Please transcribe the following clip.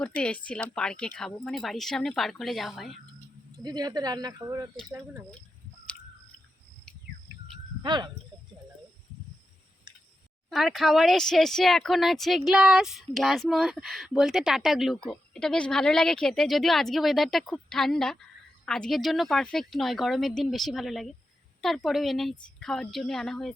করতে এসেছিলাম, পার্কে খাবো, মানে বাড়ির সামনে পার্ক হলে যাওয়া হয়। দিদি হাতে রান্না খাবো, টেস্ট লাগবে না? ভালো লাগলো, সত্যি ভালো লাগলো। আর খাবারের শেষে এখন আছে গ্লাস। গ্লাস বলতে টাটা গ্লুকো, এটা বেশ ভালো লাগে খেতে। যদিও আজকে ওয়েদারটা খুব ঠান্ডা, আজকের জন্য পারফেক্ট নয়, গরমের দিন বেশি ভালো লাগে। তারপরেও এনেছি, খাওয়ার জন্য আনা হয়েছে।